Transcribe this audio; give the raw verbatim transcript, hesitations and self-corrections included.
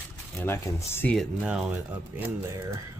And I can see it now up in there.